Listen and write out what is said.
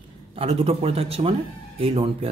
আরও দুটো পড়ে থাকছে, মানে এই লোন পেয়ার।